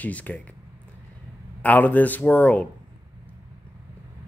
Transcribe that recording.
Cheesecake. Out of this world.